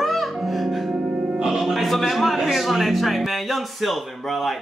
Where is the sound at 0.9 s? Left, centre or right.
Centre.